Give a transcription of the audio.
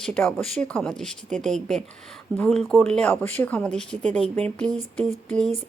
সেটা অবশ্যই ক্ষমা দৃষ্টিতে দেখবেন। ভুল করলে অবশ্যই ক্ষমা দৃষ্টিতে দেখবেন। Please please please.